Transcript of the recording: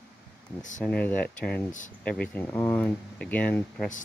In the center, that turns everything on. Again, press